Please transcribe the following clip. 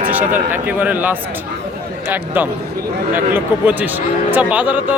25,000 একেবারে লাস্ট, একদম 1,25,000। আচ্ছা, বাজারে তো।